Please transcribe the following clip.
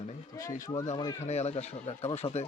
নেই। তো সেই সুবাদে আমার এখানে এলাকার কারোর সাথে।